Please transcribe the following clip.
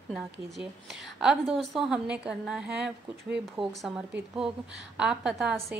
ना कीजिए। अब दोस्तों हमने करना है कुछ भी भोग समर्पित भोग। आप पतासे।